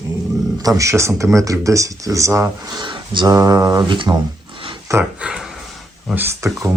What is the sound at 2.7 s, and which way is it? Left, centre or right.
Speech, right.